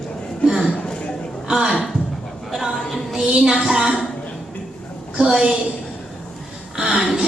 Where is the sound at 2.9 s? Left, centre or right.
Centre.